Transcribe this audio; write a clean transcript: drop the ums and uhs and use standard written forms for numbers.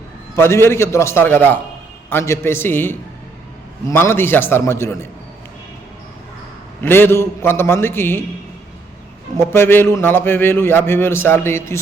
10,000కి ఇద్దరు వస్తారు కదా అని చెప్పేసి మనల్ని తీసేస్తారు మధ్యలోనే. లేదు, కొంతమందికి 30,000, 40,000, 50,000 శాలరీ.